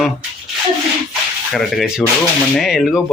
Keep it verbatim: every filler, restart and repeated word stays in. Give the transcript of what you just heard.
Correct guys, ಇವಳು ಮೊನ್ನೆ ಎಲ್ಲಿಗೋ.